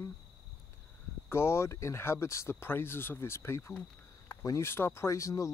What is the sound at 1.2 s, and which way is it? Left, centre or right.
Speech, left.